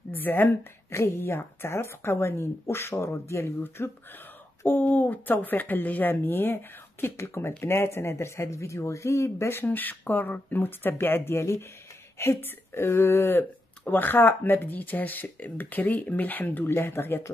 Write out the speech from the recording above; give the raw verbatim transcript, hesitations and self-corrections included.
تزعم، غير هي تعرف قوانين والشروط ديال اليوتيوب. والتوفيق للجميع. قلت لكم البنات، أنا درت هذا الفيديو غير باش نشكر المتتبعات ديالي، حيت أه واخا ما بديتهاش بكري، mais الحمد لله دغيا.